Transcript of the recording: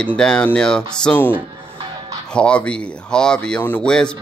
Getting down there soon. Harvey on the West.